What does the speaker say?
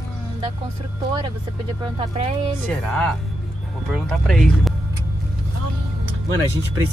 Da construtora, você podia perguntar pra eles. Será? Vou perguntar pra eles. Mano, a gente precisa.